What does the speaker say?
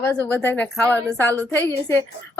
બાજુ બધાને ખાવાનું ચાલુ થઈ ગયું છે.